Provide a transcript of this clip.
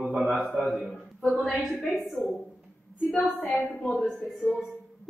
Anastasia. Foi quando a gente pensou, se deu certo com outras pessoas,